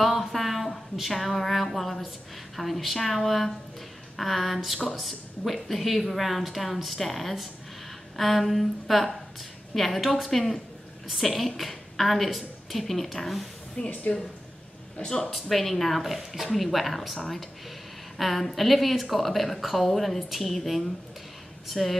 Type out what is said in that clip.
Bath out and shower out while I was having a shower, and Scott's whipped the hoover round downstairs. But yeah, the dog's been sick and it's tipping it down. I think it's not raining now, but it's really wet outside. Olivia's got a bit of a cold and is teething, so